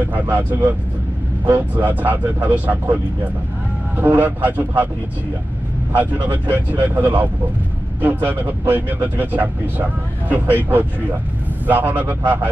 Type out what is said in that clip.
他拿这个钩子啊插在他的伤口里面了，突然他就发脾气啊，他就那个卷起来他的老婆，丢在那个对面的这个墙壁上，就飞过去啊，然后那个他还。